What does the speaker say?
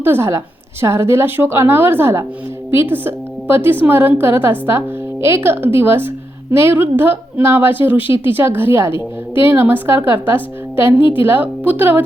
झाला. शारदेला शोक अनावर झाला. पतिस्मरण करत असता एक दिवस नैरुद्ध नावाचे ऋषी तिच्या घरी आले. तिने नमस्कार करताच त्यांनी तिला पुत्रवत.